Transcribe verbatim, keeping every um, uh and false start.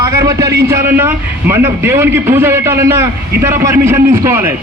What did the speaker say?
అగరబత్తి వెలిగించాలన్నా, మన దేవునికి పూజ పెట్టాలన్నా ఇతర పర్మిషన్ తీసుకోవాలి.